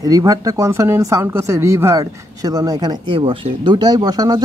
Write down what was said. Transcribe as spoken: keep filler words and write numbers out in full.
রিভারটা consonant sound করছে river, সেজন্য এখানে এ বসে। দুইটাই বসানো।